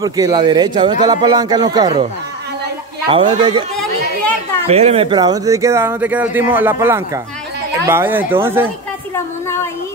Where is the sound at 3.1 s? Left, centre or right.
Centre.